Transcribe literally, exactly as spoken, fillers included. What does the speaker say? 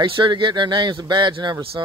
Make sure to get their names and badge numbers, son.